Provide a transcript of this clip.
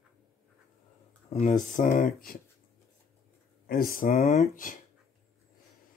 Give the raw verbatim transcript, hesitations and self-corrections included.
On a cinq et cinq.